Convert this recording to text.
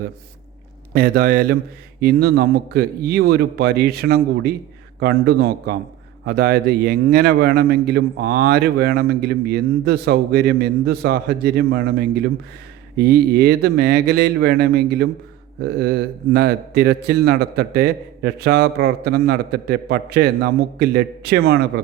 ഏതായാലും ഇന്ന് നമുക്ക് ഈ ഒരു പരീക്ഷണം കൂടി കണ്ടു നോക്കാം. അതായത് എങ്ങനെ വേണമെങ്കിലും, ആര് വേണമെങ്കിലും, എന്ത് സൗകര്യം, എന്ത് സാഹചര്യം വേണമെങ്കിലും, ഈ ഏത് മേഖലയിൽ വേണമെങ്കിലും തിരച്ചിൽ നടത്തട്ടെ, രക്ഷാപ്രവർത്തനം നടത്തട്ടെ, പക്ഷേ നമുക്ക് ലക്ഷ്യമാണ്.